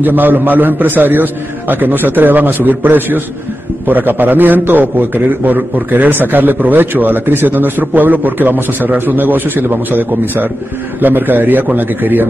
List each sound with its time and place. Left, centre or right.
0.0 s a man's voice: right